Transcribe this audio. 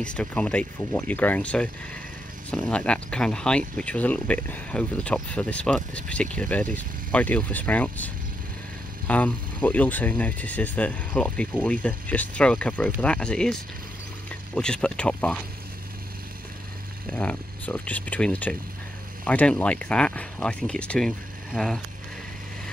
To accommodate for what you're growing. So something like that kind of height, which was a little bit over the top for this particular bed, is ideal for sprouts. What you'll also notice is that a lot of people will either just throw a cover over that as it is, or just put a top bar, sort of just between the two. I don't like that. I think it's too